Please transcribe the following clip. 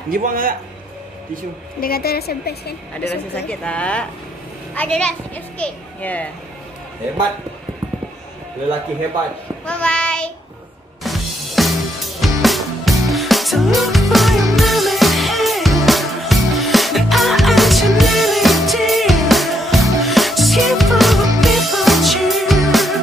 Pergi buang kakak. Tisu. Dia kata rasa best kan? Ada rasa sakit tak? Ada lah sikit-sikit. Ya. Hebat. Lelaki hebat. Bye-bye. To look for your mermaid hair, and I am too many dear. Just here for the people cheer.